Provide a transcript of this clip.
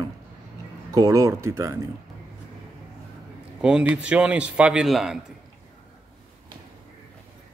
Color titanio. Condizioni sfavillanti.